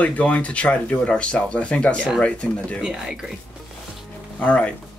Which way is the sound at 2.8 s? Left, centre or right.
Centre.